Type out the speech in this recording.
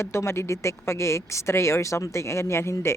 To madidetect pag i-x-ray or something, ganyan, hindi.